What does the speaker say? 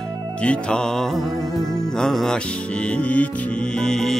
ギター弾き。